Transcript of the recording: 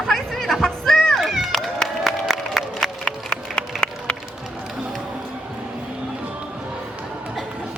하겠습니다. 박수!